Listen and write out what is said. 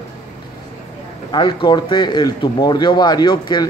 Al corte, el tumor de ovario que